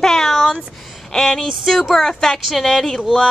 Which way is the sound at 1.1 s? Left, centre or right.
Centre.